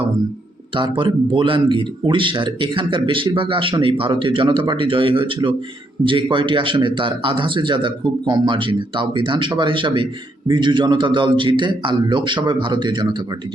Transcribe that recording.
তারপরে বোলানগীর উড়িষ্যার, এখানকার বেশিরভাগ আসনেই ভারতীয় জনতা পার্টি জয়ী হয়েছিল। যে কয়টি আসনে তার আধা সে জাদা খুব কম মার্জিনে, তাও বিধানসভার হিসাবে বিজু জনতা দল জিতে আর লোকসভায় ভারতীয় জনতা পার্টি।